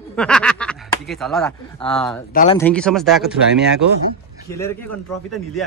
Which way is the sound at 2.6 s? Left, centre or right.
Centre.